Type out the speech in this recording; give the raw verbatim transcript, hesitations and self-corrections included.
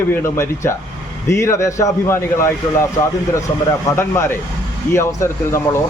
വീണ് മരിച്ച ധീരദേശാഭിമാനികളായിട്ടുള്ള സ്വാതന്ത്ര്യ സമര ഭടന്മാരെ ഈ അവസരത്തിൽ നമ്മൾ.